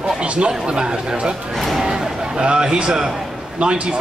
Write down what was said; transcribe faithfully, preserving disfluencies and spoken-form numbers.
He's not the Mad Hatter. Uh, he's a ninety-five.